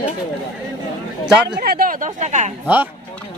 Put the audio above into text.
चार मुठा दो, 10 taka. हाँ?